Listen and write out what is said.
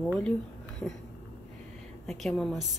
Olho. Aqui é uma maçã.